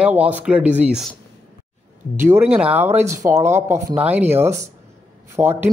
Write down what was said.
Vascular disease. During an average follow-up of 9 years, 14.